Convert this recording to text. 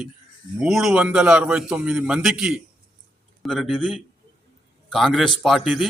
369 మందికి రెడ్డిది కాంగ్రెస్ పార్టీది.